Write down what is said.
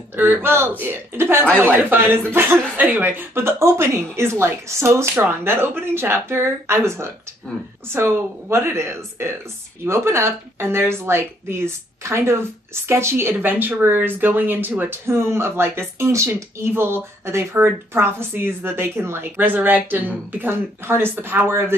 Or, well, it depends on what you define as the premise. Anyway, but the opening is like so strong. That opening chapter, I was hooked. So what it is, is you open up and there's like these kind of sketchy adventurers going into a tomb of like this ancient evil that they've heard prophecies that they can like resurrect and become, harness the power of the